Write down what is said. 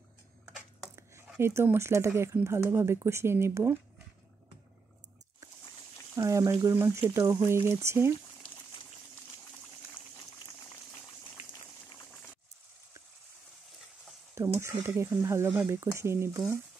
এই তো মশলাটাকে এখন ভালোভাবে কষিয়ে নিব। আর আমার গরুর মাংসটাও হয়ে গেছে। তো মশলাটাকে এখন ভালোভাবে কষিয়ে নিব।